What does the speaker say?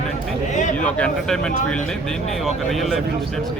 ఇది ఒక ఎంటర్టైన్మెంట్ ఫీల్డ్ని, దీన్ని ఒక రియల్ లైఫ్ ఇన్సిడెంట్స్ని.